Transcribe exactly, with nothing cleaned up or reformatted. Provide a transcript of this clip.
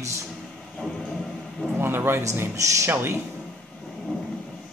The one on the right is named Shelly.